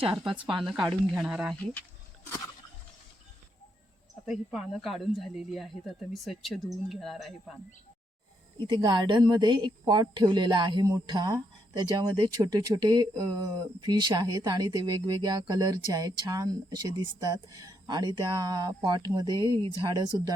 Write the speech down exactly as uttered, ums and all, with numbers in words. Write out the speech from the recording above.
चार पाच पानं काढून घेणार आहे. आता ही पानं काढून झालेली आहेत. आता मी स्वच्छ धुवून घेणार आहे पानं. इथे गार्डनमध्ये एक पॉट ठेवलेला आहे मोठा, त्याच्यामध्ये छोटे छोटे फिश आहेत आणि ते वेगवेगळ्या कलरचे आहेत, छान असे दिसतात. आणि त्या पॉटमध्ये ही झाडंसुद्धा.